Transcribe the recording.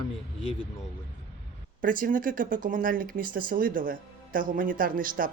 єВідновлення. Працівники КП «Комунальник» міста Селидове та гуманітарний штаб.